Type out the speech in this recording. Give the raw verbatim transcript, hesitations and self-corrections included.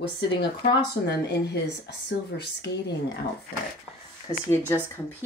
Was sitting across from them in his silver skating outfit because he had just competed.